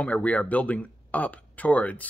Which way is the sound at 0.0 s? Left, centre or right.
Left.